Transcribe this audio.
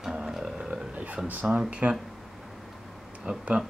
L'iPhone 5. Hop.